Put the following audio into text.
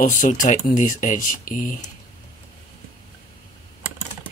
Also tighten this edge E.